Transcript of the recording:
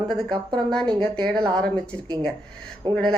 வந்ததுக்கு அப்புறம் தான் நீங்கள் தேடல் ஆரம்பிச்சிருக்கீங்க. உங்களோட.